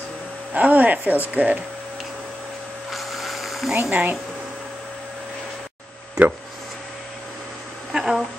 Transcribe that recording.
Oh, that feels good. Night night. Go. Uh-oh.